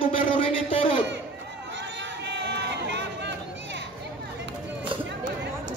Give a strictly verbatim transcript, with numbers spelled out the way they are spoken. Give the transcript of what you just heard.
Gubernur ini turun.